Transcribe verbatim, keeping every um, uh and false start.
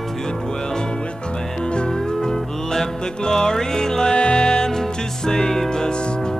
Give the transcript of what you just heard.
To dwell with man, left the glory land to save us.